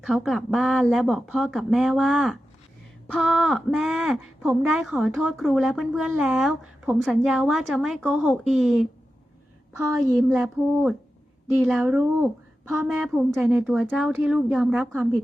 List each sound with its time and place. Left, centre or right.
0.0 s a woman's voice: centre